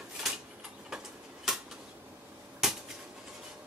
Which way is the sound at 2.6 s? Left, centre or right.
Centre.